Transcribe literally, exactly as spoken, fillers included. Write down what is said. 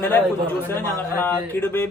ഇന്നലെ കുഞ്ചൂസിനെ ഞങ്ങൾ കിടുബേബി.